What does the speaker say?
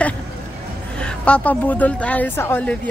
Papabudol tayo sa Olive.